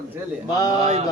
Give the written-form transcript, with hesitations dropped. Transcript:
Bye.